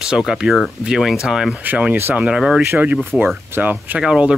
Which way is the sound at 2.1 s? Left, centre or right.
Centre.